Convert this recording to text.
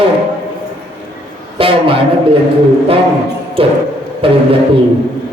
เป้าหมายนักเรียนคือต้องจบปริญญาตรี